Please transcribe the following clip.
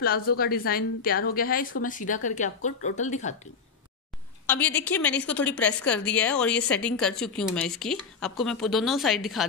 Palazzo का design तैयार हो गया है। इसको मैं सीधा करके आपको टोटल दिखाती हूँ। अब ये देखिए मैंने इसको थोड़ी प्रेस कर दिया है और ये सेटिंग कर चुकी हूँ मैं इसकी। आपको मैं दोनों साइड दिखा।